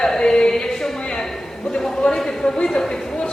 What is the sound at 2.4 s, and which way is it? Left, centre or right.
Speech, left.